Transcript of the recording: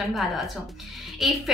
ভালো আছো। এই।